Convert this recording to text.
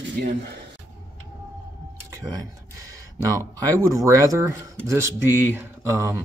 Again. Okay. Now, I would rather this be